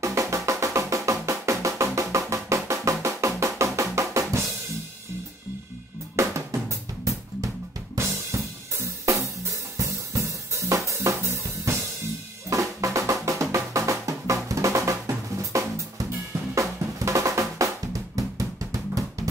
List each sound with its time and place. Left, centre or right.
0.0 s percussion: right
6.2 s drum kit: right
12.4 s drum: right